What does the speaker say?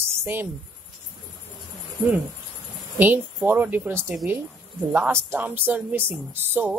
Same. In forward difference table, the last terms are missing. So